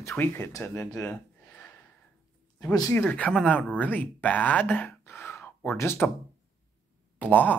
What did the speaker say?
Tweak it, and it was either coming out really bad or just a blob.